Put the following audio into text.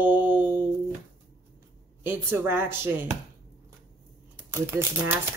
Interaction with this masculine.